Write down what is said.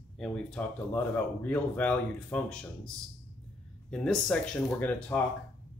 And we've talked a lot about real valued functions. In this section, we're going to talk